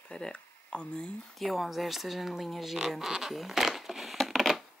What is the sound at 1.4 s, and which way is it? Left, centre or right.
Speech, centre.